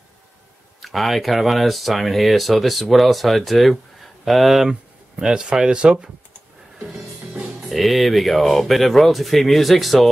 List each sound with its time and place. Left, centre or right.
0.8 s speech: centre
5.1 s speech: centre
7.6 s speech: centre